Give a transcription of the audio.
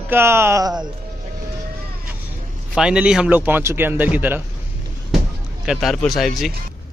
Finally हम लोग पहुंच चुके हैं अंदर की तरफ, करतारपुर साहिब जी।